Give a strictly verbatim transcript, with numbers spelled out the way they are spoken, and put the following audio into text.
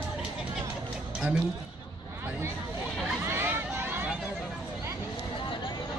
A mí me gusta. Ahí.